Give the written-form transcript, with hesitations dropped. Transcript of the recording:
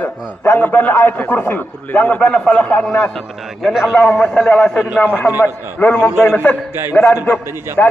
Jàng benn ayatu kursi, jàng benn falax ak naas, nga ni allahumma salli ala sayyidina Muhammad. Loolu moom doy na sëkk. Nga daal di jóg.